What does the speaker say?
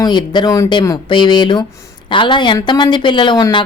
ఇద్దరు ఉంటే 30,000, అలా ఎంతమంది పిల్లలు ఉన్నా.